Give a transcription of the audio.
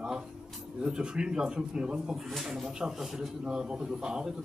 Ja, wir sind zufrieden, wir haben 5 gewonnen, Kompliment an der Mannschaft, dass wir das in der Woche so verarbeitet.